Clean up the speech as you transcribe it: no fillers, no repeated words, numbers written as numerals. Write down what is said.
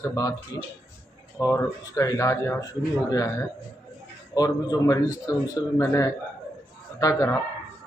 से बात हुई और उसका इलाज यहाँ शुरू हो गया है। और भी जो मरीज़ थे उनसे भी मैंने पता करा।